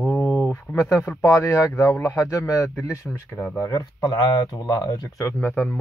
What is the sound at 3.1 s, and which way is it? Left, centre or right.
Speech, centre.